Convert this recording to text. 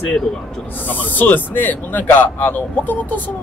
度がちょっと高まる。そうですね。もうなんか、もともとその、